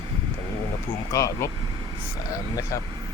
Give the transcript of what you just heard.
ตอนนี้อุณหภูมิก็-3นะครับ